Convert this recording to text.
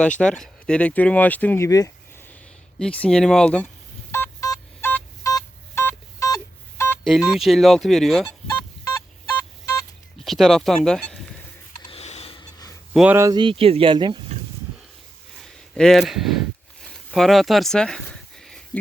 Arkadaşlar, dedektörümü açtığım gibi ilk sinyalimi aldım. 53-56 veriyor. İki taraftan da. Bu araziye ilk kez geldim. Eğer para atarsa.